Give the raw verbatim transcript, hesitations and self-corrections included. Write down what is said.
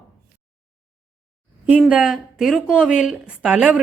இந்த திருக்கோவில் ஸ்தல.